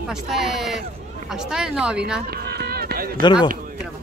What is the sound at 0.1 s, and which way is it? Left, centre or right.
Speech, centre.